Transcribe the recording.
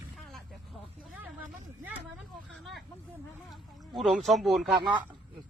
อุดมสมบูรณ์คักเนาะ